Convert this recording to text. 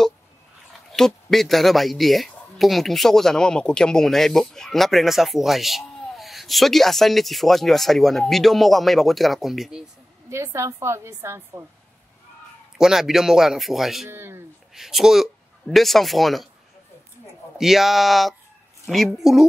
Tobeta na baidée mpo motu mosusu akozala na mwa makoki ya mbongo na ye. Bo nga mpe nga sa forage, soki asali neti forage nde basali wana, bidon moko ya mai bakoteka na combien? 200 francs, 200 francs. Wana ya bidon moko ya na forage. Sikoyo 200 francs wana ya libulu.